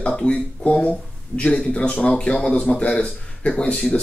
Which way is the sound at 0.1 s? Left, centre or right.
Left.